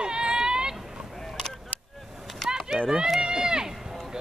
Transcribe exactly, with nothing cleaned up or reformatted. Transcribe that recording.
Better.